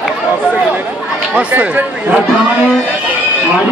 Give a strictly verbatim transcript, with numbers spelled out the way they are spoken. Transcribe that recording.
मस्त आहे. त्याचप्रमाणे.